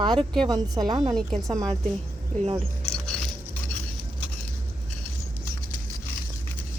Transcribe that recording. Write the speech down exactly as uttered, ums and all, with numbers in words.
ವಾರಕ್ಕೆ ಒಂದು ಸಲ ನಾನು ಈ ಕೆಲಸ ಮಾಡ್ತೀನಿ. ಇಲ್ಲಿ ನೋಡಿ.